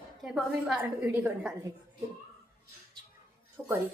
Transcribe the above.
કે મમ્મી, મારો વિડીયો ના લે. શું કરી?